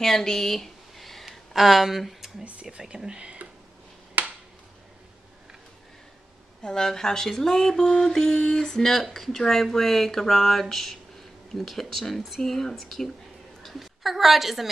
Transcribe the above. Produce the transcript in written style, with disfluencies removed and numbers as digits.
Handy. Let me see if I can. I love how she's labeled these. Nook, driveway, garage, and kitchen. See how it's cute. Her garage is